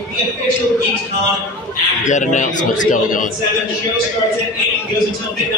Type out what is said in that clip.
The official GeeksCon. You got announcements going on. 7 show starts at 8, goes until midnight.